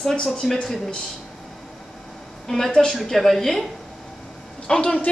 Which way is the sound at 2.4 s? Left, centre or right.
Centre.